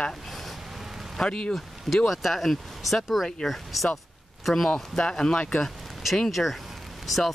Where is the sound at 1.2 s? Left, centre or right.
Left.